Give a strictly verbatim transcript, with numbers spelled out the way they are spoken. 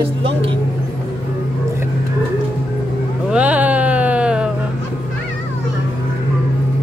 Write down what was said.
Donkey. Wow.